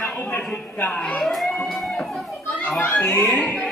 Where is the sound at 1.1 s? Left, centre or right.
Centre.